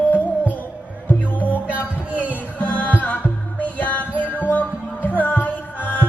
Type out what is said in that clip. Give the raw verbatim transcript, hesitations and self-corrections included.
อยู่กับพี่ข้าไม่อยากให้ร่วมชายคา